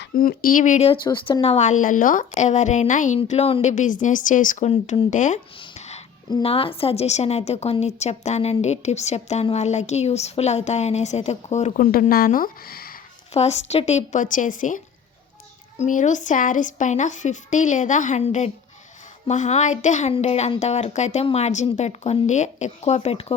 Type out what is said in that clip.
ఈ వీడియో చూస్తున్న వాళ్ళలో ఎవరైనా ఇంట్లో ఉండి బిజినెస్ చేసుకుంటుంటే నా సజెషన్ అయితే కొన్ని చెప్తానండి, టిప్స్ చెప్తాను, వాళ్ళకి యూస్ఫుల్ అవుతాయనేసి అయితే కోరుకుంటున్నాను. ఫస్ట్ టిప్ వచ్చేసి, మీరు శారీస్ పైన 50 లేదా 100, మహా అయితే 100 అంతవరకు అయితే మార్జిన్ పెట్టుకోండి, ఎక్కువ పెట్టుకో.